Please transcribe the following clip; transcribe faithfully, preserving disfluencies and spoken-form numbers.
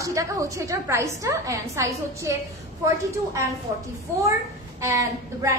টাকা হচ্ছে এটার প্রাইসটা এন্ড সাইজ হচ্ছে forty two and forty four and the brand.